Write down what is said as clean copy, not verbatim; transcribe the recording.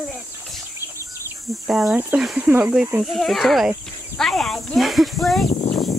Balance. Mowgli thinks it's a toy.